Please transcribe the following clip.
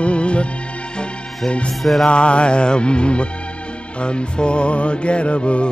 Thinks that I am unforgettable.